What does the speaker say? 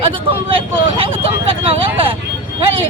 ಅದು ತುಂಬಬೇಕು. ಹೆಂಗೆ ತುಂಬಬೇಕು ನಾವು? ಹೆಂಗ ಹೇಳಿ?